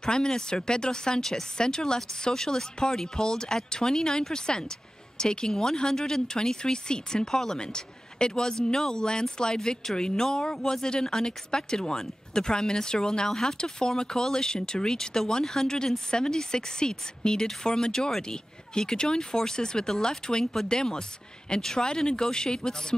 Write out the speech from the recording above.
Prime Minister Pedro Sanchez' center-left Socialist Party polled at 29%, taking 123 seats in parliament. It was no landslide victory, nor was it an unexpected one. The Prime Minister will now have to form a coalition to reach the 176 seats needed for a majority. He could join forces with the left-wing Podemos and try to negotiate with